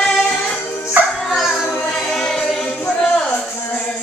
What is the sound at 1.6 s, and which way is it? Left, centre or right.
Music, centre.